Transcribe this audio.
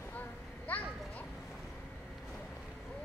あ、なんで？